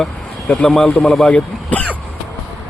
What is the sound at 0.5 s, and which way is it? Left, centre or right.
A man's voice, left.